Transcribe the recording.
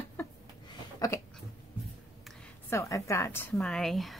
Okay, so I've got my